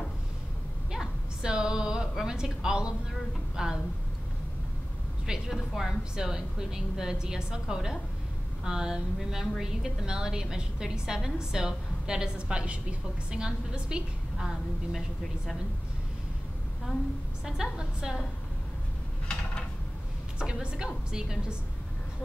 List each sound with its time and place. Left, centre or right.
0.9 s a sound: centre
2.1 s a woman's voice: centre
5.2 s a woman's voice: centre
17.5 s a woman's voice: centre
20.3 s a woman's voice: centre